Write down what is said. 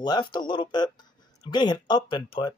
Left a little bit. I'm getting an up input.